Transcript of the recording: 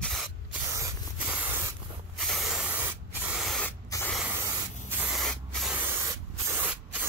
(no speech)